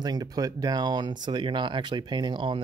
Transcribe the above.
Something to put down so that you're not actually painting on